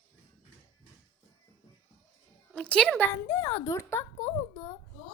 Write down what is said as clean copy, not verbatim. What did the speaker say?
Kerim bende ya 4 dakika oldu.